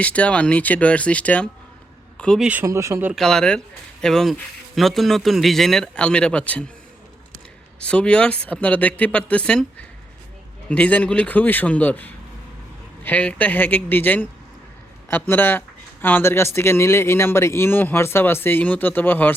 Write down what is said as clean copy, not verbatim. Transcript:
System আর নিচে drawer system, খুবই সুন্দর সুন্দর কালারের এবং নতুন নতুন ডিজাইনের আলমিরা পাচ্ছেন। সো ভিউয়ার্স, আপনারা দেখতেই পারতেছেন ডিজাইনগুলি খুবই সুন্দর, একটা হ্যাক এক ডিজাইন। আপনারা আমাদের কাছ থেকে নিলে এই নাম্বারে ইমো হোয়াটসঅ্যাপ আছে, ইমোতে অথবা।